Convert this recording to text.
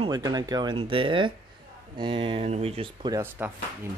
We're gonna go in there and we just put our stuff in.